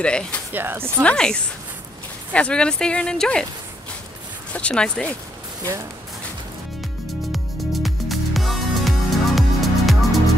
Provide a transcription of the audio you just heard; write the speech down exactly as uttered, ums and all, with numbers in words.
Today. Yeah, it's, it's nice. nice. Yeah, so we're gonna stay here and enjoy it. Such a nice day. Yeah.